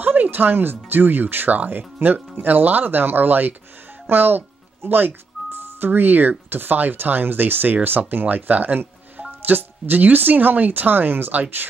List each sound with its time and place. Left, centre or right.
0.0 s speech: right
4.1 s music: right
5.9 s speech: right